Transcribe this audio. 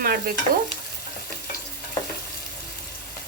ಮಾಡಬೇಕು.